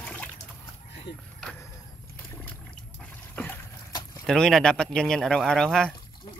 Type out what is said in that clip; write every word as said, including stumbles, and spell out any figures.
Tuloy na, dapat ganyan araw-araw ha.